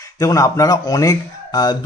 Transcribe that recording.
দেখুন, আপনারা অনেক।